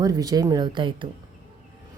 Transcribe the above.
विजय मिळवता येतो.